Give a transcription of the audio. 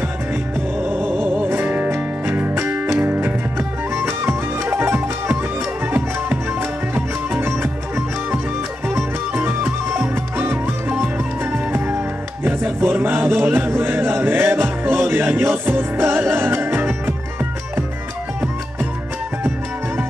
Ratito. Ya se ha formado la rueda debajo de añosos talas.